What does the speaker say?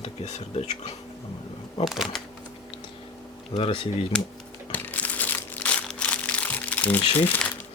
Таке сердечко намалюємо. Опа. Зараз я візьму інший.